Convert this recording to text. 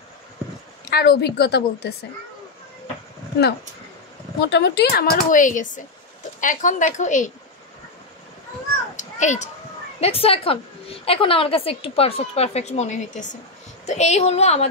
আর অভিজ্ঞতা বলতেছে না, মোটামুটি আমার হয়ে গেছে। তো এখন দেখো এই দেখছো, এখন এখন আমার কাছে একটু পারফেক্ট পারফেক্ট মনে হইতেছে। তো এই হলো আমাদের।